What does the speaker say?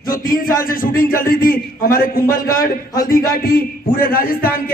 जो 3 साल से शूटिंग चल रही थी हमारे कुंभलगढ़, हल्दी घाटी, पूरे राजस्थान के।